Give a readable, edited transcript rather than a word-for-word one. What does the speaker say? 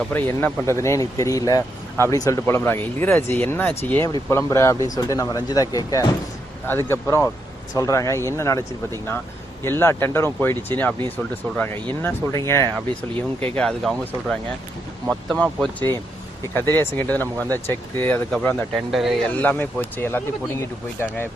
அப்புறம் என்ன பண்ணுறதுனே எனக்கு தெரியல அப்படின்னு சொல்லிட்டு புலம்புறாங்க. இல்ராஜ் என்னாச்சு, ஏன் இப்படி புலம்புற அப்படின்னு சொல்லிட்டு நம்ம ரஞ்சிதா கேட்க, அதுக்கப்புறம் சொல்கிறாங்க என்ன நடந்துச்சுன்னு பார்த்தீங்கன்னா எல்லா டெண்டரும் போயிடுச்சுன்னு அப்படின்னு சொல்லிட்டு சொல்கிறாங்க. என்ன சொல்கிறீங்க அப்படின்னு சொல்லி இவங்க கேட்க, அதுக்கு அவங்க சொல்கிறாங்க மொத்தமாக போச்சு, கதிரேசன் கிட்ட நமக்கு வந்த செக்கு, அதுக்கப்புறம் அந்த டெண்டரு எல்லாமே போச்சு, எல்லாத்தையும் பிடுங்கிட்டு போயிட்டாங்க.